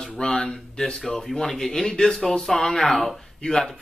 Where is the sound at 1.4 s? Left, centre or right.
Centre.